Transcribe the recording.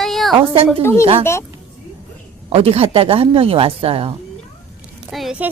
쌍둥이가 어디 갔다가 한 명이 왔어요. 요새.